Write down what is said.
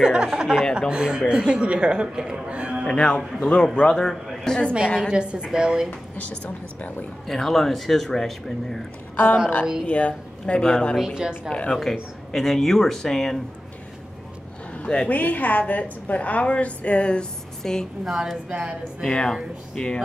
Yeah, don't be embarrassed. You're okay. And now the little brother. It's mainly just his belly. It's just on his belly. And how long has his rash been there? About a week. Yeah, maybe about a week. Just got Okay. And then you were saying that we have it, but ours is, see, not as bad as theirs. Yeah.